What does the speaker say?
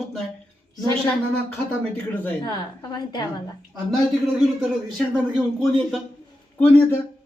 होत नाही. न शेंगदाणा खाता मी तिकडे जाईल. हा, माहिती आहे आम्हाला. आणि नाही तिकडे गेलो तर शेंगदाणा घेऊन कोण येतं? कोण येतं?